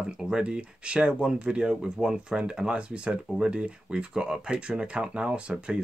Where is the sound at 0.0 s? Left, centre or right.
Centre.